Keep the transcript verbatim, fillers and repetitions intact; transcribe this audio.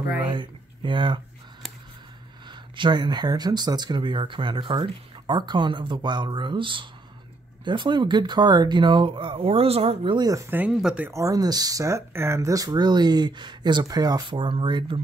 Right. Right. Yeah. Giant Inheritance, that's going to be our commander card. Archon of the Wild Rose. Definitely a good card. You know, uh, auras aren't really a thing, but they are in this set, and this really is a payoff for them. Raid.